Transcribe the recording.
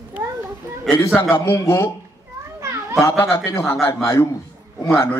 Eli busa nga mungo, papa nga kenyokhanga ali mayi omubi, omwana oyo.